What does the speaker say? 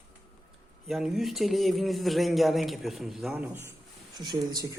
Yani 100 TL evinizi rengarenk yapıyorsunuz. Daha ne olsun. Şu şeridi çekiyorum.